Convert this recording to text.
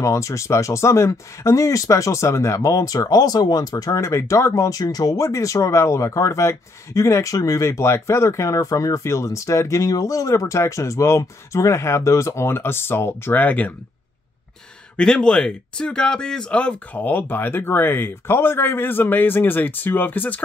Monster special summon, and then you special summon that monster. Also, once per turn, if a dark monster you control would be destroyed by battle by card effect, you can actually remove a Blackfeather counter from your field instead, giving you a little bit of protection as well. So we're going to have those on Assault Dragon. We then play 2 copies of Called by the Grave. Called by the Grave is amazing as a 2-of because it's